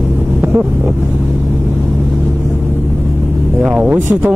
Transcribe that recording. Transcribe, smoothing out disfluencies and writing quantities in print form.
いや、美味しいと。